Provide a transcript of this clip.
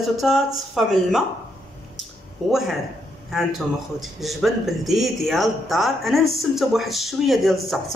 تا تصفى من الماء. هو هذا، ها أنتم اخوتي جبن بلدي ديال الدار. أنا نسمته بواحد شوية ديال الزعتر.